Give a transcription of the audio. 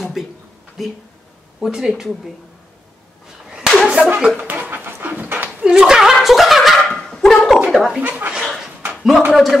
Itumbĩ. Thiĩ. Gũtirĩ itumbĩ. Coka haha, coka haha. Unaamka ukienda wapi? No akora ũnjĩre.